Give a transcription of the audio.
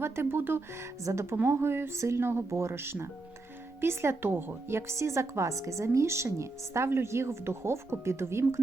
Буду за допомогою сильного борошна. Після того, як всі закваски замішані, ставлю їх в духовку під увімкненим.